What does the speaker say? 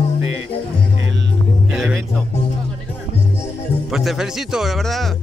El evento. Pues te felicito, la verdad.